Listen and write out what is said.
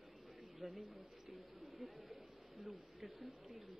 Running on stage. No, definitely.